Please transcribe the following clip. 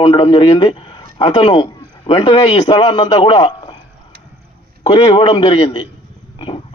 ఉండడం జరిగింది. అతను వెంటనే ఈ స్థలాన్నంతా కూడా కొని ఇవ్వడం జరిగింది.